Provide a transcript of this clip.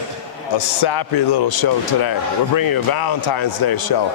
A sappy little show today. We're bringing you a Valentine's Day show.